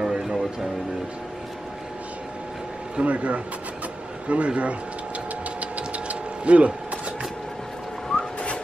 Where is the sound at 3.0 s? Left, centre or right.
Right.